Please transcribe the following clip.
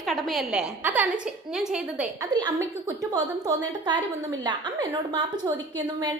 കടമയല്ലേ? അതാണ് ഞാൻ ചെയ്തത്. അതിൽ അമ്മയ്ക്ക് കുറ്റബോധം തോന്നേണ്ട കാര്യമൊന്നുമില്ല. അമ്മ എന്നോട് മാപ്പ് ചോദിക്കുകയൊന്നും വേണ്ട.